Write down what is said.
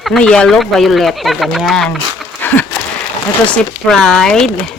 Ano, yellow, violet, o ganyan. Ito si Pride.